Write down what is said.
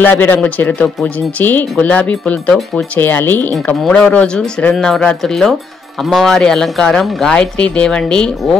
గులాబీ రంగు చీరతో పూజించి గులాబీ పూలతో పూజ చేయాలి. ఇంకా మూడవ రోజు శరన్నవరాత్రుల్లో అమ్మవారి అలంకారం గాయత్రి దేవండి. ఓం.